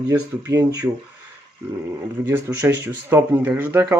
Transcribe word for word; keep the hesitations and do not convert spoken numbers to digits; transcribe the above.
dwudziestu pięciu, dwudziestu sześciu stopni, także taka.